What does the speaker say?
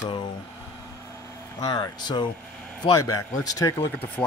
So, alright, so flyback. Let's take a look at the